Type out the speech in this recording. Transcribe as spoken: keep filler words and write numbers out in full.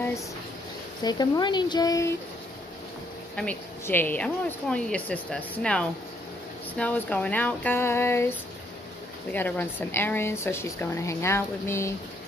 Say good morning, Jade. I mean, Jade. I'm always calling you your sister. Snow. Snow is going out, guys. We gotta run some errands, so she's going to hang out with me.